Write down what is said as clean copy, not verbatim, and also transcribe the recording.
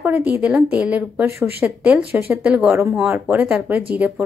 পরে দিয়ে দিলাম তেলের উপর সর্ষের তেল। সর্ষের তেল গরম হওয়ার পরে তারপরে জিরে।